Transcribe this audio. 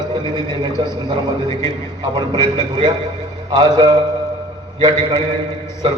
निधी देण्याच्या संदर्भामध्ये देखील आपण प्रयत्न करूया. आज या ठिकाणी.